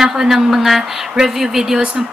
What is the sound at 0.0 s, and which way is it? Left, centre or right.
Speech, centre.